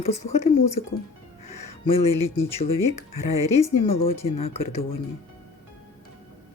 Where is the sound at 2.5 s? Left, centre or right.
Centre.